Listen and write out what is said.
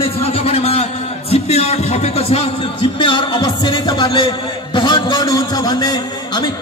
तपाईँहरूमा जिम्मेवार थपेको छ, त्यो जिम्मेवार अवश्य नै तपाईँहरूले वहन गर्नुहुन्छ भन्ने हामी।